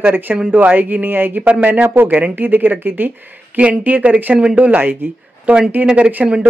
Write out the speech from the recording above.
Correction window आएगी नहीं आएगी, पर मैंने आपको गारंटी देके रखी थी कि NTA correction window लाएगी। तो एनटीए ने करेक्शन विंडो।